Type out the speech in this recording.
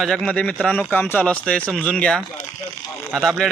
मजाकमध्ये मित्रांनो काम चालू असतंय, समजून घ्या. आता आपल्या.